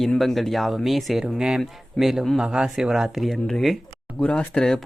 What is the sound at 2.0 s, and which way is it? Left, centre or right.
Speech, centre.